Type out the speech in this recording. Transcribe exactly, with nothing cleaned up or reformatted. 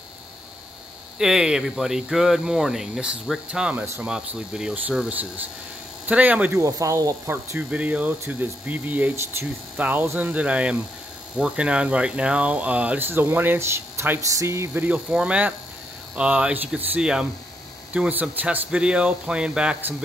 Hey everybody, good morning. This is Rick Thomas from Obsolete Video Services. Today I'm gonna do a follow-up part two video to this B V H two thousand that I am working on right now. Uh, this is a one inch Type C video format. Uh, as you can see, I'm doing some test video, playing back some